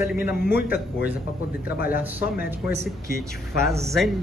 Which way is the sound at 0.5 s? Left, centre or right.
Left.